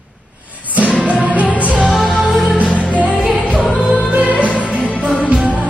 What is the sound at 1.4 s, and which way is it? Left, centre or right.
Music, right.